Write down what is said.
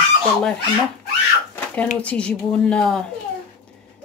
الله يرحمه كانوا تيجيبوا لنا.